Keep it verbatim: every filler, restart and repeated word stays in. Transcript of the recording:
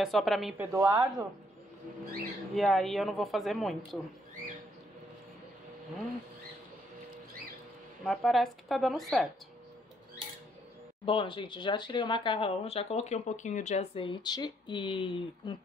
É só pra mim e pro Eduardo. E aí eu não vou fazer muito. Hum. Mas parece que tá dando certo. Bom, gente, já tirei o macarrão, já coloquei um pouquinho de azeite e um